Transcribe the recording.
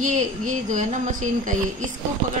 ये जो है ना मशीन का, ये इसको पकड़।